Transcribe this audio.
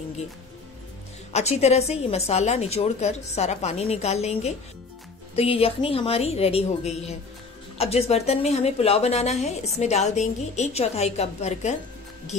अच्छी तरह से ये मसाला निचोड़ कर सारा पानी निकाल लेंगे। तो ये यखनी हमारी रेडी हो गई है। अब जिस बर्तन में हमें पुलाव बनाना है इसमें डाल देंगे 1/4 कप भरकर घी।